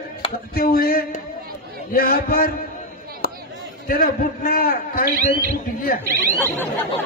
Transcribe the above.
करते हुए यहाँ पर तेरा बुटना काहीतरी फुट गया.